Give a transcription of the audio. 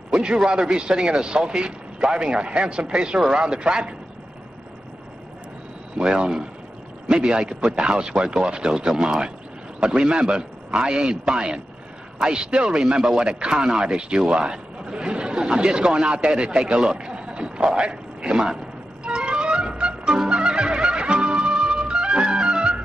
Wouldn't you rather be sitting in a sulky, driving a handsome pacer around the track? Well, maybe I could put the housework off till tomorrow. But remember, I ain't buying. I still remember what a con artist you are. I'm just going out there to take a look. All right. Come on.